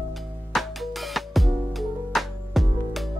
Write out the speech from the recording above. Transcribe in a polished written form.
(no speech)